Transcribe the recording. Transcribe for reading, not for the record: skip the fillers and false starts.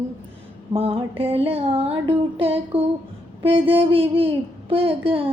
మాటలాడుటకు పెదవి విప్పగా.